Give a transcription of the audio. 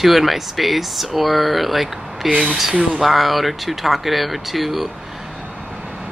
Too in my space or like being too loud or too talkative or too.